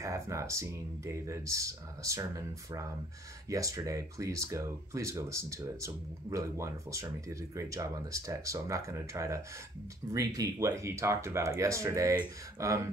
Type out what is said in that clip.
Have not seen David's sermon from yesterday, please go listen to it. It's a really wonderful sermon. He did a great job on this text, so I'm not going to try to repeat what he talked about yesterday.